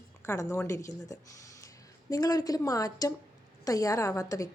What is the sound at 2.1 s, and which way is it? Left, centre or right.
A woman's voice, left.